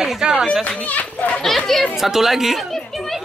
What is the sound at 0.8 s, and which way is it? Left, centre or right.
Speech, left.